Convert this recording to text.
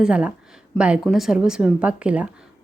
झाला. बायकोनं सर्व स्वयंपाक केला.